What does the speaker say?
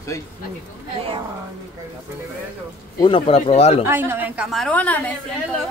Sí. Uno para probarlo. Ay, no, bien camarona, me siento yo.